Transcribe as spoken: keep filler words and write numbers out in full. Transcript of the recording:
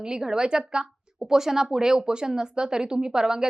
दंगली घडवायच्यात का? उपोषणापुढे उपोषण नसतं तरी तुम्ही परवानग्या.